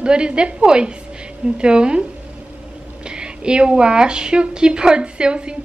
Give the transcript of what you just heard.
Dores depois. Então, eu acho que pode ser um